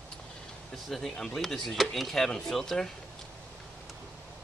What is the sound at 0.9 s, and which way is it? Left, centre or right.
Speech, centre.